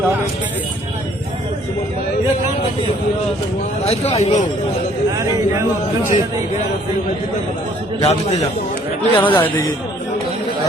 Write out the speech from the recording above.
তাই তো আইব। যা দিতে যা, তুই কেন যায় দেখি।